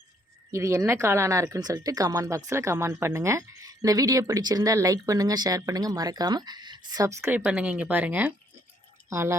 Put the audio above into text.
இது என்ன காளானாக இருக்குன்னு சொல்லிட்டு கமெண்ட் பாக்ஸில் கமெண்ட் பண்ணுங்கள். இந்த வீடியோ பிடிச்சிருந்தால் லைக் பண்ணுங்கள், ஷேர் பண்ணுங்கள், மறக்காமல் சப்ஸ்கிரைப் பண்ணுங்கள். இங்கே பாருங்கள்.